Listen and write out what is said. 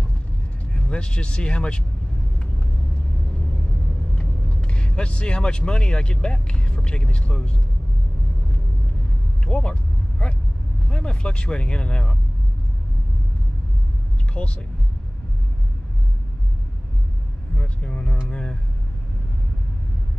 And let's just see how much, let's see how much money I get back from taking these clothes to Walmart. All right. Why am I fluctuating in and out? It's pulsing. What's going on there?